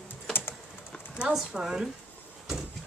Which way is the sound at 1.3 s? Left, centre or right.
Centre.